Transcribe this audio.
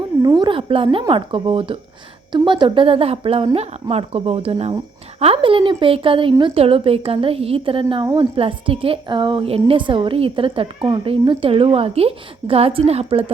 100 ಹಪ್ಪಳನ ಮಾಡ್ಕೋಬಹುದು. ತುಂಬ ದೊಡ್ಡದಾದ ಹಪ್ಪಳವನ್ನು ಮಾಡ್ಕೋಬಹುದು ನಾವು. ಆಮೇಲೆ ನೀವು ಬೇಕಾದರೆ ಇನ್ನೂ ತೆಳು ಬೇಕಂದರೆ ಈ ಥರ ನಾವು ಒಂದು ಪ್ಲಾಸ್ಟಿಕ್ಗೆ ಎಣ್ಣೆ ಸವರಿ ಈ ಥರ ತಟ್ಕೊಂಡ್ರೆ ಇನ್ನೂ ತೆಳುವಾಗಿ ಗಾಜಿನ ಹಪ್ಪಳ.